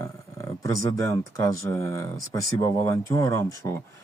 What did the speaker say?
Президент каже спасибо волонтерам, що.